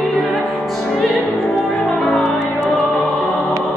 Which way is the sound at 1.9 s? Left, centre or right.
Left.